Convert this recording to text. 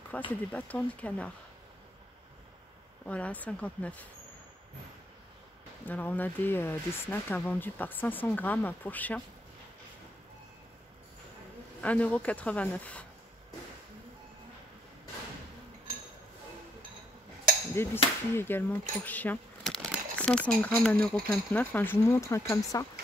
Quoi, c'est des bâtons de canard. Voilà, 59. Alors on a des snacks vendus par 500 grammes pour chien. 1,89 €. Des biscuits également pour chien. 500 grammes, 1,29 €. Je vous montre comme ça.